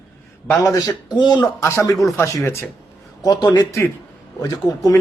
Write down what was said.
বাংলাদেশে কোন আসামিগুলো ফাঁসি হয়েছে, কত নেত্রীর ওই যে।